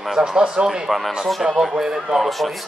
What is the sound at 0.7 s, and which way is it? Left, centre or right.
Speech, centre.